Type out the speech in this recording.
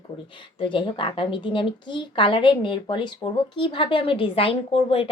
করি। তো যাই হোক, আগামী দিনে আমি কী কালারের নেল পলিশ পরবো, কীভাবে আমি ডিজাইন করব, এটা।